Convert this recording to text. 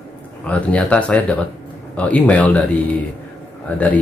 Ternyata saya dapat email dari